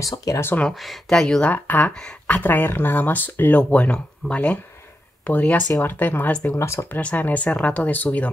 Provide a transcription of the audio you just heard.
Eso, quieras o no, te ayuda a atraer nada más lo bueno, ¿vale? Podrías llevarte más de una sorpresa en ese rato de subidón.